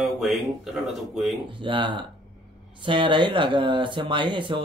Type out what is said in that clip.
Huyện, cái đó là thuộc huyện. Dạ. Xe đấy là xe máy hay xe?